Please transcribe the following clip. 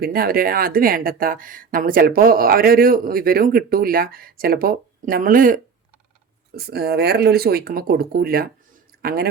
പിന്നെ അവർ അത് വേണ്ടത്താ, നമ്മൾ ചിലപ്പോൾ അവരൊരു വിവരവും കിട്ടൂല, ചിലപ്പോൾ നമ്മൾ വേറെയുള്ളവർ ചോദിക്കുമ്പോൾ കൊടുക്കൂല. അങ്ങനെ.